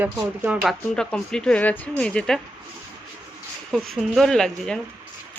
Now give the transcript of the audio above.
দেখো ওদিকে আমার বাথরুমটা কমপ্লিট হয়ে গেছে, মেঝেটা খুব সুন্দর লাগছে জানো।